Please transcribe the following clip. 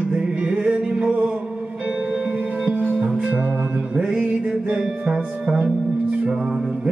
Anymore. I'm trying to make the day pass by, just trying to.